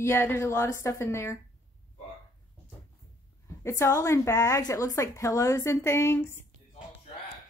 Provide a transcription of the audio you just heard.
Yeah, there's a lot of stuff in there. Fuck. It's all in bags. It looks like pillows and things. It's all trash.